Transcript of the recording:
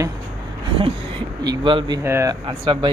इकबाल भी है, अशरफ भाई।